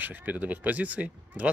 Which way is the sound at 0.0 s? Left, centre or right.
Right.